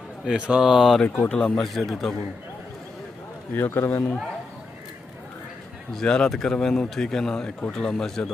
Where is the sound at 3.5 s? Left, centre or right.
Left.